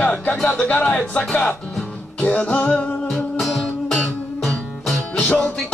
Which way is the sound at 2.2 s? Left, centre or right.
Left.